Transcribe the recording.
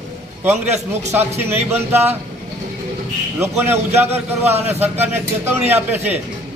કોંગ્રેસ મુખ સાક્ષી નહીં બનતા લોકોને ઉજાગર કરવા અને સરકારને ચેતવણી આપે છે.